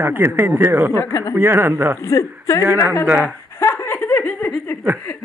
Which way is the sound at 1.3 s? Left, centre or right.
Right.